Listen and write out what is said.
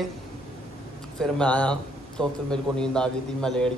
फिर मैं आया तो फिर मेरे को नींद आ गई थी, मैं लेट।